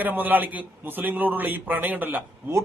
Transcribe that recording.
മുതലാളിക്ക് മുസ്ലിങ്ങളോടുള്ള ഈ പ്രണയം ഉണ്ടല്ല. വോട്ട്.